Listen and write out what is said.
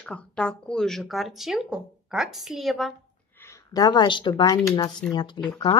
Такую же картинку, как слева. Давай, чтобы они нас не отвлекали.